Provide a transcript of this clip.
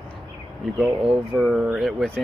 You go over it with